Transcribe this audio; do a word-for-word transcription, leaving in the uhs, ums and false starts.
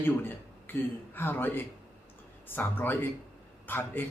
อยู่เนี่ยคือ ห้าร้อยเอ็กซ์ สามร้อยเอ็กซ์ หนึ่งพันเอ็กซ์